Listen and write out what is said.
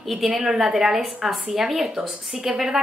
Y tiene los laterales así abiertos. Sí que es verdad.